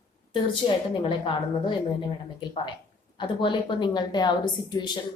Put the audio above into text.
തീർച്ചയായിട്ടും നിങ്ങളെ കാണുന്നത് എന്ന് തന്നെ വേണമെങ്കിൽ പറയാം. അതുപോലെ ഇപ്പൊ നിങ്ങളുടെ ആ ഒരു സിറ്റുവേഷൻ.